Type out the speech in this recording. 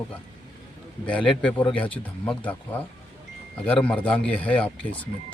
का बॅलेट पेपरवर घ्यायची धमक दाखवा, अगर मर्दांगी है आपके इसमें.